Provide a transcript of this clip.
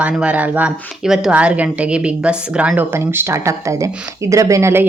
ಭಾನುವಾರ ಅಲ್ವಾ? ಇವತ್ತು 6 ಗಂಟೆಗೆ big boss grand opening start ಆಗ್ತಾ ಇದೆ. ಇದರ ಬೆನ್ನಲ್ಲೇ.